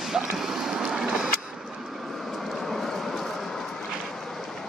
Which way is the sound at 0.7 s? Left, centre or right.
Centre.